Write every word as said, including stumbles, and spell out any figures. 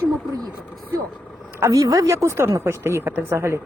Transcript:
Хочемо проїхати. Все. А ви ви в яку сторону хочете їхати взагалі?